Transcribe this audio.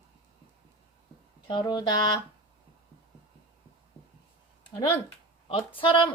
겨루다. 는 사람.